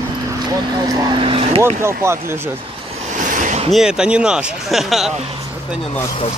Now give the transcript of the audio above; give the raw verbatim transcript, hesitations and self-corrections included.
Вон колпак. Вон колпак лежит. Не, это не наш. Это не наш, это не наш колпак.